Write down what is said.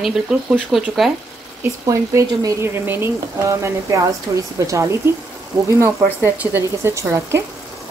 पानी बिल्कुल खुश्क हो चुका है। इस पॉइंट पे जो मेरी रिमेनिंग मैंने प्याज थोड़ी सी बचा ली थी वो भी मैं ऊपर से अच्छे तरीके से छिड़क के।